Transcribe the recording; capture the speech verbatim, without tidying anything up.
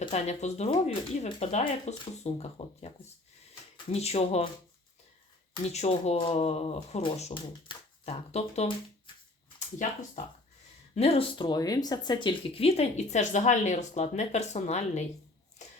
Питання по здоров'ю і випадає по стосунках. От якось нічого, нічого хорошого. Так, тобто, якось так. Не розстроюємося, це тільки квітень, і це ж загальний розклад, не персональний.